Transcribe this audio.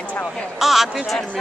Oh, I've been to the